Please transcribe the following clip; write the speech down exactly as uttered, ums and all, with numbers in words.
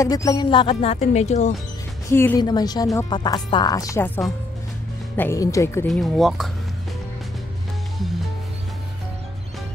Saglit lang yung lakad natin. Medyo hilly naman siya, no? Pataas-taas siya. So, nai-enjoy ko din yung walk. Mm.